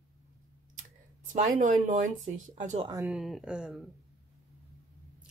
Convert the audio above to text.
2,99, also an